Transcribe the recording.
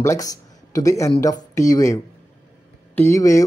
Complex to the end of T wave. T wave.